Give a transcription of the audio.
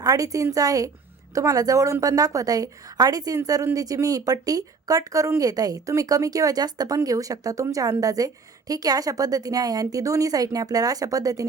2.5 inch आहे, तुम्हाला जवळून पण दाखवत आहे. 2.5 इंच रुंदीची मी पट्टी कट करून घेत आहे. तुम्ही कमी किंवा जास्त पण घेऊ शकता तुमच्या अंदाजे. ठीक आहे, अशा पद्धतीने आहे आणि ती दोन्ही साईडने आपल्याला अशा पद्धतीने.